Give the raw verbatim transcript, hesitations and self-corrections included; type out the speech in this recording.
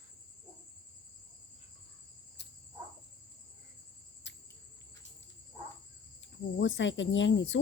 โอ้ใส่กระแยงนี่ส